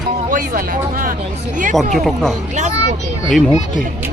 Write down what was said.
পর্যটকরা এই মুহূর্তে।